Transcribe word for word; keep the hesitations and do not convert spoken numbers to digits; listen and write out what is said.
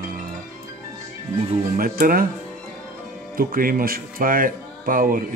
Модулометъра. Тук имаш, това е Power.